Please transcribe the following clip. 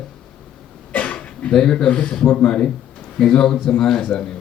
ದಯವಿಟ್ಟು ಎಲ್ಲರೂ ಸಪೋರ್ಟ್ ಮಾಡಿ. ನಿಜವಾಗ್ಲೂ ಸಿಂಹನೇ ಸರ್ ನೀವು.